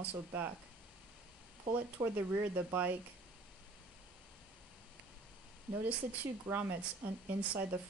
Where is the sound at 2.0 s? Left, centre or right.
Right.